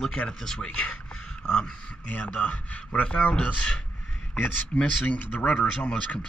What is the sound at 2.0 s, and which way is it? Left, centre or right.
A man's voice, left.